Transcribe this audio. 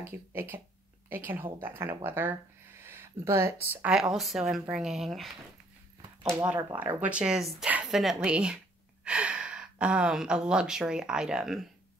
It can hold that kind of weather. But I also am bringing a water bladder, which is definitely a luxury item.